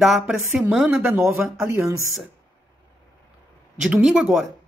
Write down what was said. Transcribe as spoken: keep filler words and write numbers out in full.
Para a Semana da Nova Aliança. De domingo agora.